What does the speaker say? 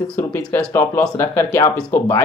Rupees का stop loss रख करके आप इसको बाय।